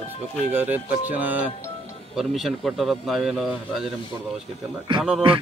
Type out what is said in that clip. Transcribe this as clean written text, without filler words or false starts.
ಈಗ ತಕ್ಷಣ ಪರ್ಮಿಷನ್ ಕೊಟ್ಟರತ್ ನಾವೇನು ರಾಜೀನಾಮೆ ಕೊಡೋದು ಅವಶ್ಯಕತೆ ಇಲ್ಲ. ಕಾನೂನು.